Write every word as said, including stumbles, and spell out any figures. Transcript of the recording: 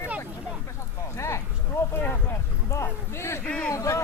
Хто пригав перший? Куди?